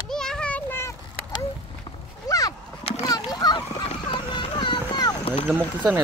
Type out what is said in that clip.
ទៅមុខទីសិន។